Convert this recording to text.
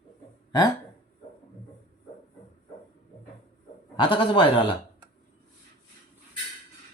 हा, आता कसं बाहेर आला?